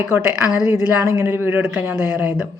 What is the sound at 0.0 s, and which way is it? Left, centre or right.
Speech, right.